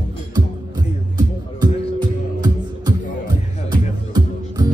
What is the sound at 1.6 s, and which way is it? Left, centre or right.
Music, centre.